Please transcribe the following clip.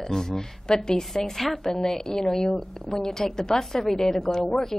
But these things happen. When you take the bus every day to go to work, you